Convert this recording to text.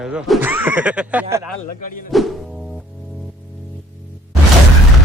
યાર, હાલ લગાડીએ.